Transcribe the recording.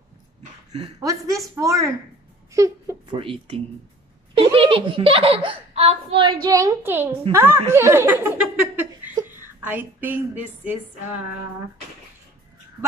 What's this for? For eating. For drinking. I think this is.